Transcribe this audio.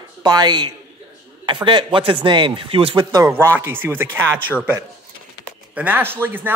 by, I forget what's his name. He was with the Rockies. He was a catcher, but the National League is now